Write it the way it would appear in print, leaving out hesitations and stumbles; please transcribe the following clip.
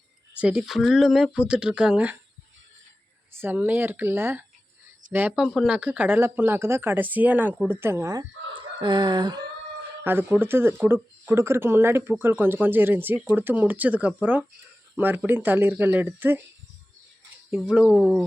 செடி ஃபுல்லுமே பூத்துட்ருக்காங்க. செம்மையாக இருக்குல்ல. வேப்பம் புண்ணாக்கு கடலை புண்ணாக்கு தான் கடைசியாக நான் கொடுத்தேங்க. அது கொடுக்கறதுக்கு முன்னாடி பூக்கள் கொஞ்சம் கொஞ்சம் இருந்துச்சு. கொடுத்து முடிச்சதுக்கப்புறம் மறுபடியும் தளிர்கள் எடுத்து இவ்வளோ.